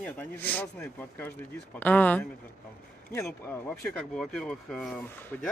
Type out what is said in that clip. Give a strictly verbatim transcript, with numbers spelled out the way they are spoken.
Нет, они же разные под каждый диск, под каждый А. диаметр там. Не, ну а, вообще, как бы, во-первых, э, по диаметру.